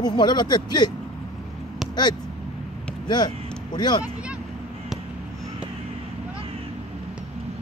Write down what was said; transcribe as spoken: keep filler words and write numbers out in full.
Mouvement, lève la tête, pied. Aide. Viens, oriente.